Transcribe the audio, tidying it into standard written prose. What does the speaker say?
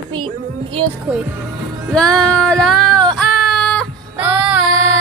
Feet, ears quick. La la ah.